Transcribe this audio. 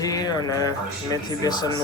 અને મેથી બેસનનું.